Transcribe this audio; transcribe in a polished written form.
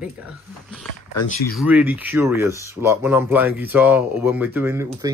Bigger. And she's really curious, like when I'm playing guitar or when we're doing little things.